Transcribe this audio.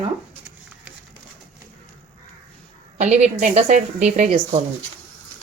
మళ్ళీ వీటిని రెండో side deep fry చేసుకోవాలండి.